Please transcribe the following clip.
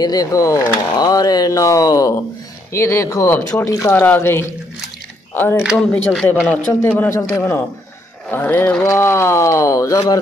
ये देखो, अरे नो, ये देखो अब छोटी कार आ गई। अरे तुम भी चलते बनो, चलते बनो, चलते बनो। अरे वाह, जबरदस्त।